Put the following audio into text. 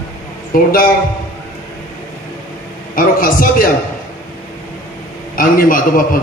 Sordar aro ka·sabean angni ma·gipa.